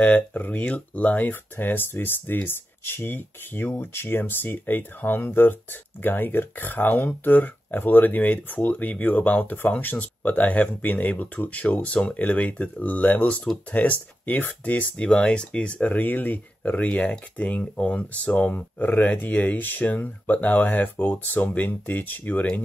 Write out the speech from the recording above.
A real life test with this GQGMC 800 Geiger counter. I've already made full review about the functions, but I haven't been able to show some elevated levels to test if this device is really reacting on some radiation. But now I have bought some vintage uranium.